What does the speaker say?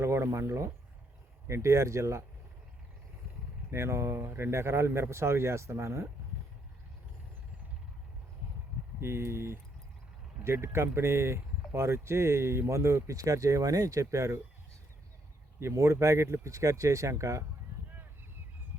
మండలం, ఎన్టీఆర్ జిల్లా. నేను 2 ఎకరాలు మిరప సాగు చేస్తున్నాను. ఈ జెడ్ కంపెనీ వారు వచ్చి ఈ మందు పిచికారి చేయమని చెప్పారు. ఈ 3 ప్యాకెట్లు పిచికారి చేశాక.